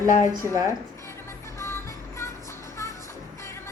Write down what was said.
Lacivert.